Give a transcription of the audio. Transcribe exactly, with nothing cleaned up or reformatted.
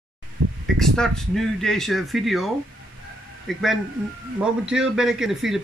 Ik start nu deze video. Ik ben, momenteel ben ik in de Filipijnen.